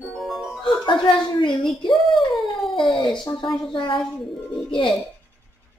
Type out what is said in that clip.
That's actually really good. Sometimes it's actually really good.